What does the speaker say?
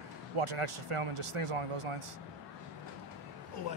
watching extra film and just things along those lines.